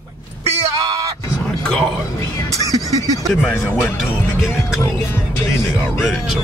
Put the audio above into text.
Fiat! My God. This man said, what dude be getting it clothes from? These niggas already.